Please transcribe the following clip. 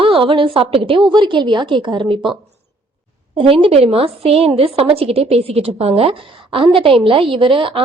அவனும் சாப்பிட்டுக்கிட்டே ஒவ்வொரு கேள்வியா கேட்க ஆரம்பிப்பான். ரெண்டு பேருமா சேர்ந்து சமைச்சுக்கிட்டே பேசிக்கிட்டு இருப்பாங்க. அந்த டைம்ல இவர்